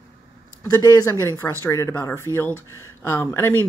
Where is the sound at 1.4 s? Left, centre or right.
Left.